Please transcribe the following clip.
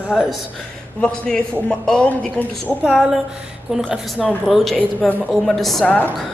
Huis. We wachten nu even op mijn oom, die komt ons ophalen. Ik wil nog even snel een broodje eten bij mijn oma de zaak.